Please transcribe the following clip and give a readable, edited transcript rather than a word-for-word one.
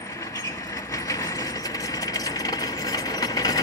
(no speech)